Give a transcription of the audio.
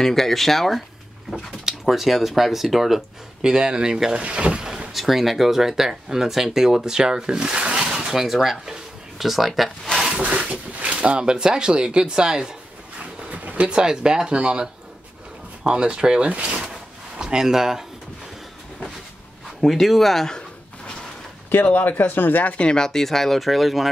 And you've got your shower. Of course, you have this privacy door to do that, and then you've got a screen that goes right there. And then same deal with the shower curtain. It swings around, just like that. But it's actually a good size bathroom on this trailer. And we do get a lot of customers asking about these Hylo trailers.